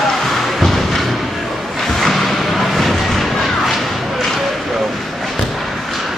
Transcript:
Go.